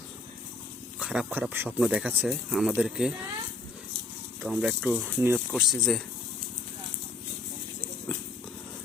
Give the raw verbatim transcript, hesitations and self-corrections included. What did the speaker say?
খারাপ খারাপ স্বপ্ন দেখাচ্ছে আমাদেরকে। তো আমরা একটু নিয়ত করছি যে।